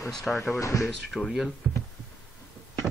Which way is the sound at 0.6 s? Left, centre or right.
Left.